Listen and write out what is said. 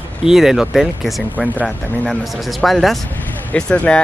Y del hotel que se encuentra también a nuestras espaldas. Esta es la